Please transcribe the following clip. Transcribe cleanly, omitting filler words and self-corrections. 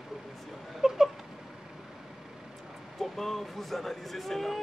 Provincial. Comment vous analysez cela?